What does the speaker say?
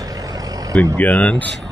Even guns.